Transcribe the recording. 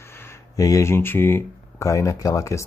E aí a gente cai naquela questão.